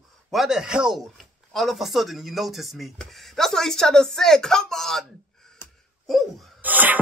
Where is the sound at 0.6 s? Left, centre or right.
Right.